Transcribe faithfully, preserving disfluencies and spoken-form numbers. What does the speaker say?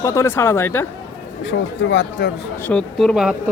কত হলে ছাড়া যায় এটা? সত্তর বাহাত্তর। সত্তর বাহাত্তর।